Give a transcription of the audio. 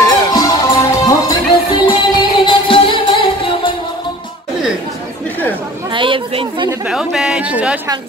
هيا زين زينب عبيد، شفتوها شحال.